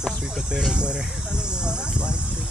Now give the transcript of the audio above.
Sweet potatoes later.